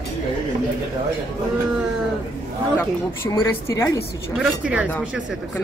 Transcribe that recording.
Так, в общем, мы растерялись сейчас. Мы растерялись, мы сейчас это все.